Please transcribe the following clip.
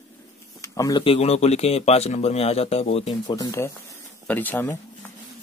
अम्ल के गुणों को लिखें, ये 5 नंबर में आ जाता है, बहुत ही इंपॉर्टेंट है परीक्षा में।